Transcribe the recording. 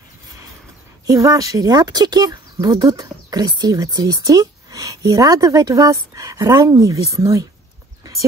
И ваши рябчики будут красиво цвести и радовать вас ранней весной.